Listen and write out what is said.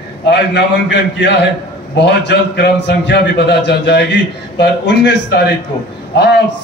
आज नामांकन किया है, बहुत जल्द क्रम संख्या भी पता चल जाएगी, पर 19 तारीख को आप।